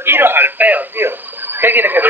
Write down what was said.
Iros al peo, tío. ¿Qué quieres que te